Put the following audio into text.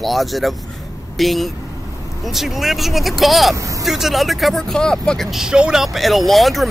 Closet of being... She lives with a cop. Dude's an undercover cop. Fucking showed up at a laundromat.